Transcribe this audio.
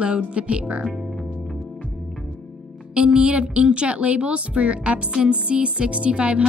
Load the paper. In need of inkjet labels for your Epson C6500